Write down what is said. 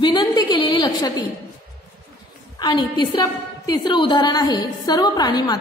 विनंती केलेली लक्षात येईल. आणि तिसरं उदाहरण आहे सर्व प्राणी.